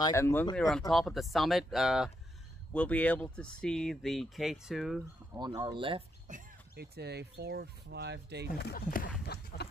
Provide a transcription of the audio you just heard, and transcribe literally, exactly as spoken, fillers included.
And when we're on top of the summit, uh, we'll be able to see the K two on our left. It's a four or five day.